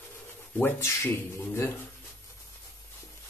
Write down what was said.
Wet shaving.